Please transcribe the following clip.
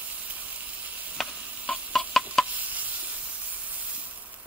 (no speech)